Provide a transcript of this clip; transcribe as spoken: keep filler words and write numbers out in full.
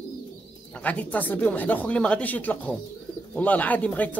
غادي يتصل بهم واحد آخر اللي ما غاديش يطلقهم، والله العظيم. غيتصل.